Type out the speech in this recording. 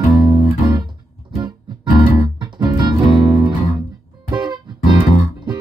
(no speech)